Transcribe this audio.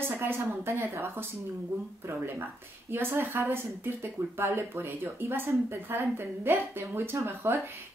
Sacar esa montaña de trabajo sin ningún problema y vas a dejar de sentirte culpable por ello y vas a empezar a entenderte mucho mejor.